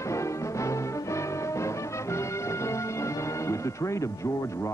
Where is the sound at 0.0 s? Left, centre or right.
Left.